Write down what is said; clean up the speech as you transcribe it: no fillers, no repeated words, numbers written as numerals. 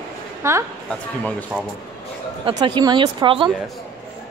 Huh? That's a humongous problem. That's a humongous problem? Yes.